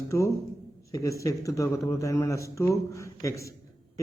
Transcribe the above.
Two sec to the কত বলতো? N minus two x.